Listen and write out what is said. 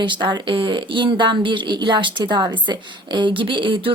Süreçler, yeniden bir ilaç tedavisi gibi.